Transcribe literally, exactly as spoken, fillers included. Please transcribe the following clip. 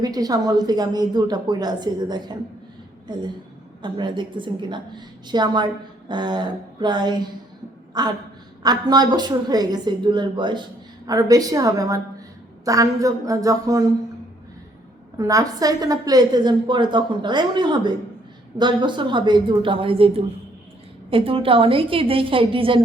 British আমল থেকে আমি এই দুলটা পরে আছি, এই যে দেখেন, এই যে আপনারা দেখতেছেন কিনা। সে আমার প্রায় আট আট নয় বছর হয়ে গেছে এই দুলের বয়স, আরও বেশি হবে। আমার তান যখন নার্সারিতে না প্লেতে যখন পড়ে তখনকার এমনই হবে, দশ বছর হবে এই দুলটা আমার। এই যে দুল, এই দুলটা অনেকেই দেখায় ডিজাইন।